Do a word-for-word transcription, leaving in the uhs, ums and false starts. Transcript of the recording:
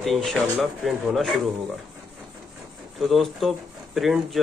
इंशाअल्लाह प्रिंट होना शुरू होगा। तो दोस्तों प्रिंट।